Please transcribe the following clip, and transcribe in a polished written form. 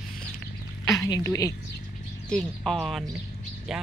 อ่ะยังดูอีก กิ่งอ่อน